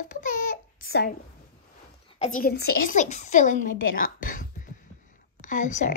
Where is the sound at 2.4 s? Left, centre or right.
Left.